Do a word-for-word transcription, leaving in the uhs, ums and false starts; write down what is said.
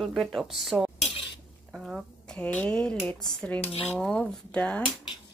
Little bit of salt. Okay, let's remove the